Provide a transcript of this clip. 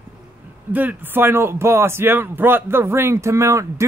The final boss. You haven't brought the ring to Mount